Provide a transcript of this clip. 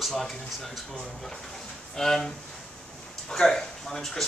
Like in Internet Explorer. But okay, my name's Chris.